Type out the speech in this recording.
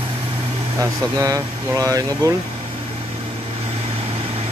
Asapnya mulai ngebul.